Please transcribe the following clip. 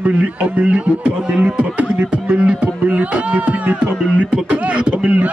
Mili, amili, pamili, papini, pamili, pamili, pini, pini, pamili, pamili.